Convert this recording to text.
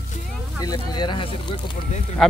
Si le pudieras hacer hueco por dentro.